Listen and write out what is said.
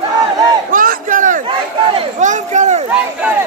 ஓம் காளை, ஓம் காளை.